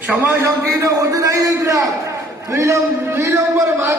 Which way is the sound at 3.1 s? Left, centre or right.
Right.